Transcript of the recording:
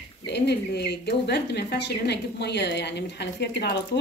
لأن الجو برد ما ينفعش ان أنا أجيب مية يعني من الحنفية كده على طول.